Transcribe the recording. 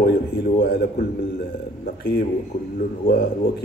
ويحيله على كل من النقيب وكل والوكيل.